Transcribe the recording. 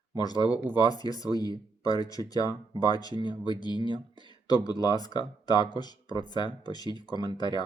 Можливо, у вас є свої передчуття, бачення, видіння, то, будь ласка, також про це пишіть в коментарях.